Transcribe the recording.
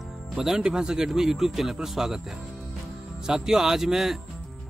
Badaun defence academy YouTube channel पर स्वागत है। साथियों, आज मैं